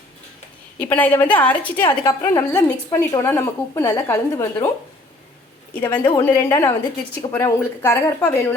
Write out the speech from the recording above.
இப்போ நான் இதை வந்து அரைச்சிட்டு அதுக்கப்புறம் நல்லா மிக்ஸ் பண்ணிட்டோன்னா நமக்கு உப்பு நல்லா கலந்து வந்துடும். இதை வந்து ஒன்று ரெண்டாக நான் வந்து திரிச்சிக்க போகிறேன். உங்களுக்கு கரகரப்பாக வேணும்னா.